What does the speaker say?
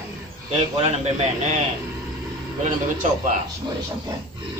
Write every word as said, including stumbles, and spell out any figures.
Oke, kula nembe mene. Kula nembe coba. Semua sampean.